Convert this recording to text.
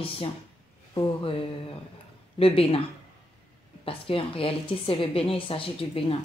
Pour le Bénin, parce qu'en réalité c'est le Bénin, il s'agit du Bénin.